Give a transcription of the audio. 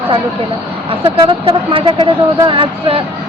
चालू केलं. असं करत करत माझ्याकडे जवळजवळ आज.